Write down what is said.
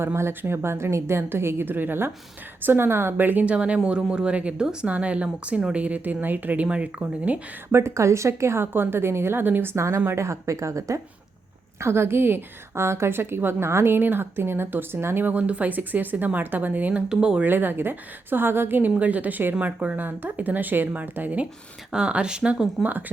ವರಮಹಾಲಕ್ಷ್ಮಿ ಹಬ್ಬ ಅಂದರೆ ನಿದ್ದೆ ಅಂತೂ ಹೇಗಿದ್ರೂ ಇರಲ್ಲ. ಸೊ ನಾನು ಬೆಳಗಿನ ಜಾವನೇ 3, 3:30ಗೆ ಎದ್ದು ಸ್ನಾನ ಎಲ್ಲ ಮುಗಿಸಿ ನೋಡಿ ಈ ರೀತಿ ನೈಟ್ ರೆಡಿ ಮಾಡಿ ಇಟ್ಕೊಂಡಿದ್ದೀನಿ. ಬಟ್ ಕಳಶಕ್ಕೆ ಹಾಕುವಂಥದ್ದು ಏನಿದೆಯಲ್ಲ, ಅದು ನೀವು ಸ್ನಾನ ಮಾಡೇ ಹಾಕಬೇಕಾಗತ್ತೆ. ಹಾಗಾಗಿ ಕಳಶಕ್ಕೆ ಇವಾಗ ನಾನು ಏನೇನು ಹಾಕ್ತೀನಿ ಅನ್ನೋದು ತೋರಿಸ್ತೀನಿ. ನಾನು ಇವಾಗ ಒಂದು 5-6 ಇಯರ್ಸಿಂದ ಮಾಡ್ತಾ ಬಂದಿದ್ದೀನಿ. ನಂಗೆ ತುಂಬ ಒಳ್ಳೆಯದಾಗಿದೆ. ಸೊ ಹಾಗಾಗಿ ನಿಮ್ಗಳ ಜೊತೆ ಶೇರ್ ಮಾಡ್ಕೊಳ್ಳೋಣ ಅಂತ ಇದನ್ನು ಶೇರ್ ಮಾಡ್ತಾಯಿದ್ದೀನಿ. ಅರಿಶಿನ, ಕುಂಕುಮ, ಅಕ್ಷತೆ.